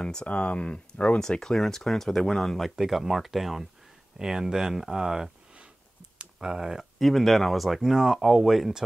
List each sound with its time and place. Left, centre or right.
0.0 s speech: left
0.3 s speech: left
1.4 s speech: centre
2.8 s speech: centre
7.0 s speech: centre